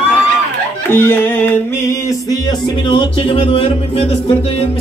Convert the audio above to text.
Y en mis días y mi noche yo me duermo y me despierto y en mis